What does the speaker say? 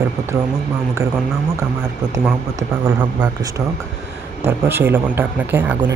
পুত্র অমুক বা অমুকের কন্যা অমুক আমার প্রতি মহব্বতে পাগল হোক বা আকৃষ্ট হোক। তারপর সেই লবণটা আপনাকে আগুনে।